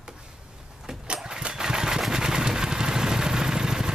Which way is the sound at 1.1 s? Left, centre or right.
Centre.